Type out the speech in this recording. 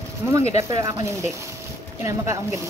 Amo man gid, pero ako hindi. Kinahanglan makaon gid.